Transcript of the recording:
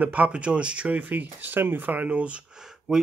The Papa John's Trophy semi-finals, which